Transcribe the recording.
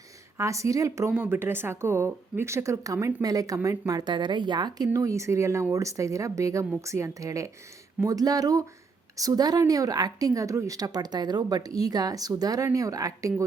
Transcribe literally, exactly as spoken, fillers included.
ಆ serial promo ಬಿಟ್ಟರೆ ಸಾಕು, ವೀಕ್ಷಕರು ಕಮೆಂಟ್ ಮೇಲೆ ಕಮೆಂಟ್ ಮಾಡ್ತಾ ಇದ್ದಾರೆ, ಯಾಕಿನ್ನೂ ಈ ಸೀರಿಯಲ್ನ ಓಡಿಸ್ತಾ ಇದ್ದೀರಾ, ಬೇಗ ಮುಗಿಸಿ ಅಂತ ಹೇಳಿ. ಮೊದಲಾರು ಸುಧಾರಾಣಿ ಅವ್ರ ಆ್ಯಕ್ಟಿಂಗ್ ಆದರೂ ಇಷ್ಟಪಡ್ತಾಯಿದ್ರು, ಬಟ್ ಈಗ ಸುಧಾರಾಣಿ ಅವ್ರ ಆ್ಯಕ್ಟಿಂಗು.